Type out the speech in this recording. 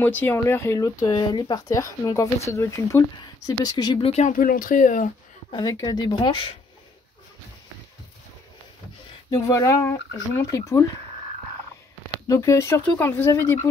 Moitié en l'air et l'autre elle est par terre. Donc en fait ça doit être une poule. C'est parce que j'ai bloqué un peu l'entrée avec des branches. Donc voilà, hein, je vous montre les poules. Donc surtout quand vous avez des poules.